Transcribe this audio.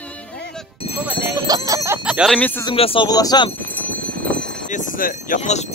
Ярый, мин сезнең белән саубуллашам. Мин сезне якынлашып.